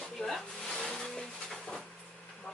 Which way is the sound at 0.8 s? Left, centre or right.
Centre.